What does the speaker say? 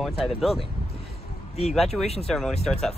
Inside the building. The graduation ceremony starts at